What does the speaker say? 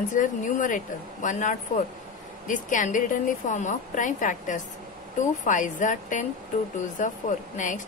Consider numerator 104. This can be written in the form of prime factors. 2 5s are 10, 2 2s are 4. Next,